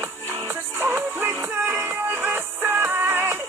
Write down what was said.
Just take me to the other side.